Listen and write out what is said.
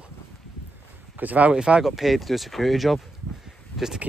Because if I got paid to do a security job, just to keep